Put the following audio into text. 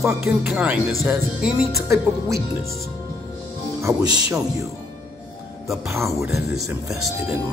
Fucking kindness has any type of weakness, I will show you the power that is invested in.